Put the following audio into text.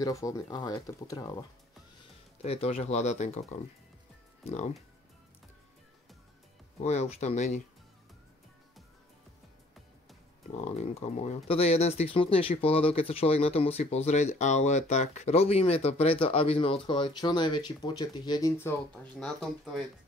Hydrofóbny. Aha, jak to potrháva. To je to, že hľadá ten kokon. No. Moja už tam není. Maminka moja. Toto je jeden z tých smutnejších pohľadov, keď sa človek na to musí pozrieť, ale tak robíme to preto, aby sme odchovali čo najväčší počet tých jedincov, takže na tomto je.